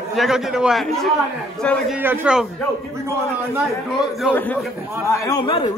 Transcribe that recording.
Yeah, go get the watch. Tell her get your trophy. We going all night, bro. Yo, it don't matter.